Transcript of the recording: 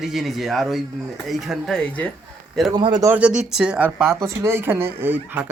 নিজে নিজে। আর ওই এইখানটা এই যে এরকমভাবে দরজা দিচ্ছে, আর পা তো ছিল এইখানে, এই ফাঁকা।